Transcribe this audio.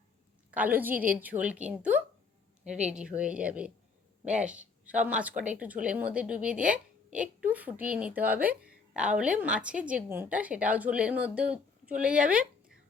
কালো জিরের ঝোল কিন্তু রেডি হয়ে যাবে। ব্যাস, সব মাছ কটা একটু ঝোলের মধ্যে ডুবিয়ে দিয়ে একটু ফুটিয়ে নিতে হবে, তাহলে মাছের যে গুণটা সেটাও ঝোলের মধ্যেও চলে যাবে।